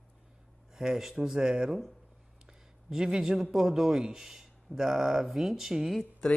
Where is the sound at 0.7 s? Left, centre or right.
Centre.